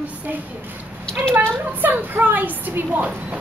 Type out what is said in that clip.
Mistaken. Anyway, I'm not some prize to be won.